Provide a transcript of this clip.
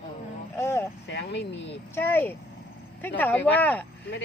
เออ แสงไม่มี ใช่ ถึงถามว่า ไม่ได้